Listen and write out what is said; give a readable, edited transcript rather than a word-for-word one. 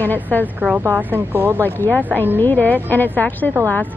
And it says Girl Boss in gold. Like, yes, I need it. And it's actually the last